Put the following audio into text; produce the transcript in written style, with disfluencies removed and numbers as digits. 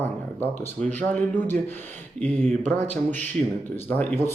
Да, то есть выезжали люди и братья-мужчины, то есть, да, и вот.